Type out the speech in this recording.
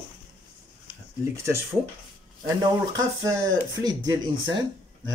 اللي اكتشفوا انه لقى في اليد ديال الإنسان.